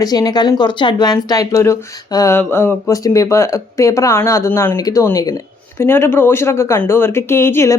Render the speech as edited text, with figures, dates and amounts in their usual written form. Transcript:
പഠിച്ചതിനേക്കാളും കുറച്ച് അഡ്വാൻസ്ഡ് ആയിട്ടുള്ളൊരു ക്വസ്റ്റ്യൻ പേപ്പറാണ് അതെന്നാണ് എനിക്ക് തോന്നിയിരിക്കുന്നത്. പിന്നെ ഒരു ബ്രോഷറൊക്കെ കണ്ടു. അവർക്ക് KGയിൽ.